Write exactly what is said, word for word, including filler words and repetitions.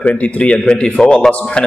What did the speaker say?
twenty-three and twenty-four, Allah subhanahu